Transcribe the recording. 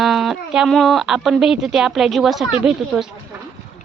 त्यामुळं आपण भ्यायचं ते आपल्या जीवासाठी भेटतोच.